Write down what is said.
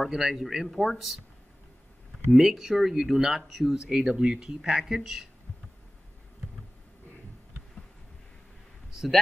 Organize your imports. Make sure you do not choose AWT package. So